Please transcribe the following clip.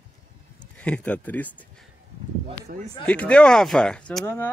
Tá triste. O que que deu, Rafa?